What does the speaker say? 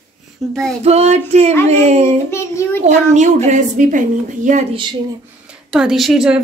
Birthday में, और new dress भी पहनी भैया आदिश्री ने। तो आदिश्री जो है।